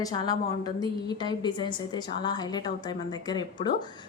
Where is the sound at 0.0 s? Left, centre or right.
Centre.